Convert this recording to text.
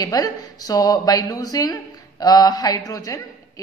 So by losing hydrogen,